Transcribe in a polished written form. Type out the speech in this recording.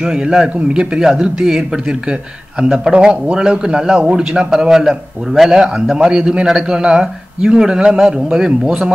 எல்லாருக்கும் மிகப்பெரிய அதிருப்தியை ஏற்படுத்தியிருக்கு. அந்த படம் ஓரளவுக்கு நல்லா ஓடுச்சுன்னா பரவாயில்ல, ஒருவேளை அந்த மாதிரி எதுவுமே நடக்கலைன்னா இவங்களோட நிலைமை ரொம்பவே மோசமாக.